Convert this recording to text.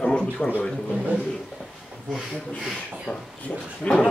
А может быть, вам давайте ближе. Видно?